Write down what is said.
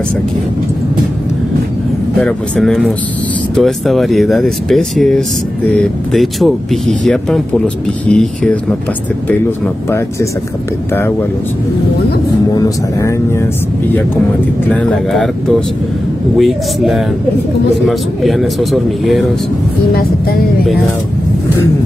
Aquí. Pero pues tenemos toda esta variedad de especies. De hecho, Pijijiapan por los pijijes, Mapastepec, los mapaches, Acapetahua, los monos arañas, Villa Comaltitlán, lagartos, Huixtla, los marsupiales, osos hormigueros y Mazatán el venado.